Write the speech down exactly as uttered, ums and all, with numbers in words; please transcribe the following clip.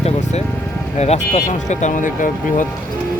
করছে রাস্তা সংস্কার, তার মধ্যে একটা বৃহৎ।